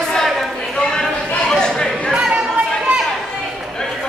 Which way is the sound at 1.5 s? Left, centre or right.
Centre.